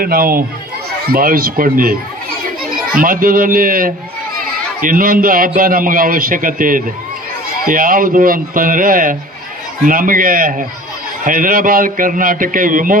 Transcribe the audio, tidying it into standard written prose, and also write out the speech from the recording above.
ನಾವು ಭಾವಿಸ್ಕೊಂಡಿದ್ದೀವಿ. ಮಧ್ಯದಲ್ಲಿ ಇನ್ನೊಂದು ಹಬ್ಬ ನಮಗೆ ಅವಶ್ಯಕತೆ ಇದೆ. ಯಾವುದು ಅಂತಂದರೆ, ನಮಗೆ ಹೈದರಾಬಾದ್ ಕರ್ನಾಟಕ ವಿಮೋಚನೆ.